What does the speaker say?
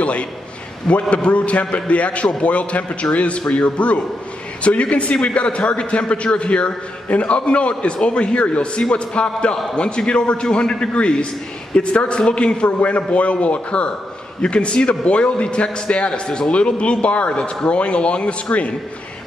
What the brew the actual boil temperature is for your brew. So you can see we've got a target temperature of here, and of note is over here, you'll see what's popped up. Once you get over 200 degrees, it starts looking for when a boil will occur. You can see the boil detect status. There's a little blue bar that's growing along the screen.